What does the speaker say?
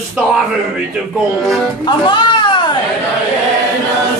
Staven witte kool. Amai!